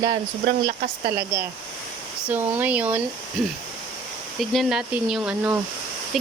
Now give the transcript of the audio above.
Sobrang lakas talaga. So, ngayon, tignan natin yung ano.